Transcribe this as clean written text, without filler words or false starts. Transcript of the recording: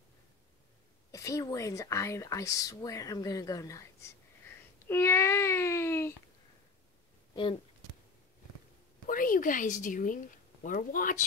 If he wins, I swear I'm gonna go nuts. Yay! And what are you guys doing? We're watching.